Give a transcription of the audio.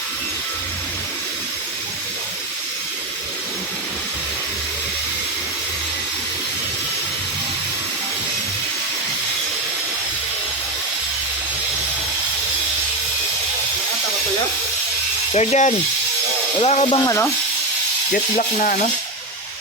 Sir Jan, wala ka bang ano? Jet black na ano?